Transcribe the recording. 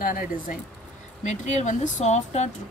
Design. Material வந்து சாஃப்டாக.